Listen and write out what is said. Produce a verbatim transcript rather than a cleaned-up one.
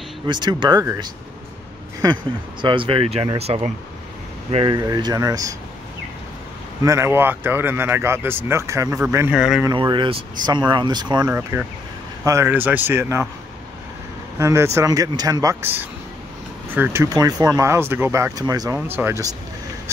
It was two burgers. So I was very generous of him. Very, very generous. And then I walked out and then I got this nook. I've never been here. I don't even know where it is. Somewhere on this corner up here. Oh, there it is. I see it now. And it said I'm getting ten bucks for two point four miles to go back to my zone. So I just